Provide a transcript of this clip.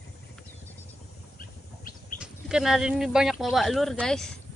Karena hari ini banyak bawa lure guys.